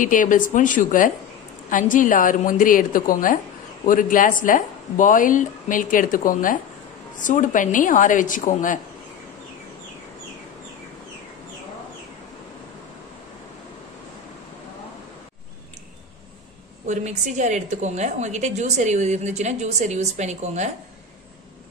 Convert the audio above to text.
Table spoon sugar, 5 இல்லை 6 முந்திரி எடுத்துக்கோங்க. ஒரு கிளாஸில் பாயில்டு மில்க் எடுத்துக்கோங்க. சூடு பண்ணி ஆற வச்சுக்கோங்க. ஒரு மிக்சி ஜார் எடுத்துக்கோங்க. உங்ககிட்ட ஜூஸர் இருந்துச்சுன்னா ஜூஸர் யூஸ் பண்ணிக்கோங்க.